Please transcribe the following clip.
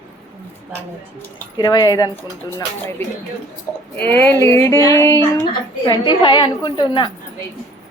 25 అనుకుంటున్నా మేబీ. ఏ లీడింగ్ 25 అనుకుంటున్నా.